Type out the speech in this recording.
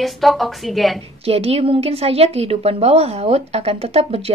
Stok oksigen. Jadi mungkin saja kehidupan bawah laut akan tetap berjalan.